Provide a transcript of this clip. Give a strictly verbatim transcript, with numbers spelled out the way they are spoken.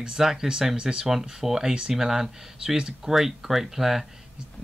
Exactly the same as this one for A C Milan. So he is a great, great player. He's